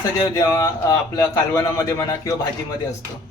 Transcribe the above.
जेव्हा आपल्या कालवणामध्ये म्हणा किंवा भाजीमध्ये असतो.